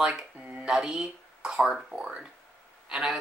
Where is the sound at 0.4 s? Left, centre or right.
Right.